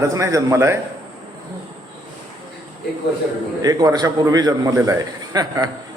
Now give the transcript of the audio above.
नाही जन्मलाय. एक वर्षापूर्वी. एक वर्षापूर्वी जन्मलेला आहे.